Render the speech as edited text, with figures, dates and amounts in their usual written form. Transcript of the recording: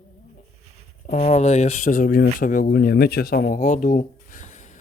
Ale jeszcze zrobimy sobie ogólnie mycie samochodu.